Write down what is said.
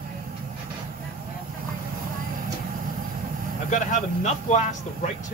I've got to have enough glass, the right